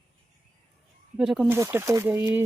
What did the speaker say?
ഇവരൊക്കെ ഒന്ന് വെട്ടട്ടെ ഗൈസ്.